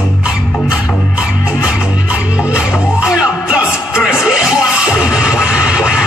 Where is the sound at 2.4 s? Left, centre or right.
Centre.